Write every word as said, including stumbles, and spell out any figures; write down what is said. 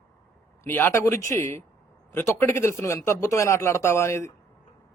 నీ ఆట గురించి ప్రతి ఒక్కడికి తెలుసు, నువ్వు ఎంత అద్భుతమైన ఆటలు ఆడతావా అనేది.